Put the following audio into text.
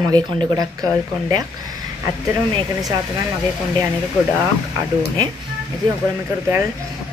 මගේ කොණ්ඩේ ගොඩක් කර්ල් කොණ්ඩයක්. ඇත්තටම මේක නිසා තමයි මගේ කොණ්ඩේ යන එක ගොඩාක් අඩු වුණේ. ඉතින් ඔයගොල්ලෝ මේක රුපියල්